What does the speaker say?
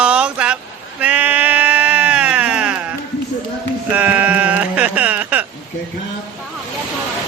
องสามแน่ ที่สุดแล้วที่สุด เออ โอเคครับ